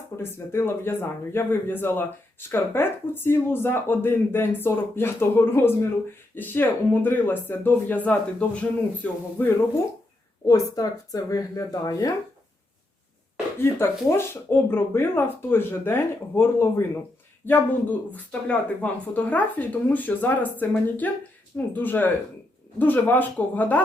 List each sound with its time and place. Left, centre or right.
0.2 s speech: left
10.4 s speech: left
13.6 s speech: left